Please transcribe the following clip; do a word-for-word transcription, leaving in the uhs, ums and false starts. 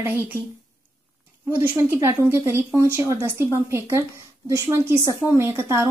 रही थी। वो दुश्मन की प्लाटून के करीब पहुंचे और दस्ती बम फेंककर दुश्मन की सफों में कतारों।